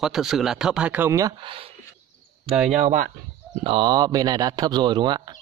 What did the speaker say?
Có thật sự là thấp hay không nhá. Đây nha các bạn. Đó, bên này đã thấp rồi đúng không ạ?